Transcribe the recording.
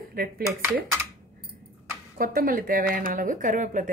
Red flakes, கொத்தமல்லி தேவையான அளவு, கருவேப்பிலை.